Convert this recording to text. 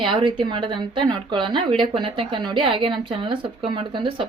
ಯಾವ ರೀತಿ ಮಾಡೋದಂತ ನೋಡ್ಕೊಳ್ಳೋಣ. ವಿಡಿಯೋ ಕೊನೆ ತನಕ ನೋಡಿ. ಹಾಗೆ ನಮ್ಮ ಚಾನಲ್ನ ಸಬ್ಸ್ಕ್ರೈಬ್ ಮಾಡ್ಕೊಂಡು.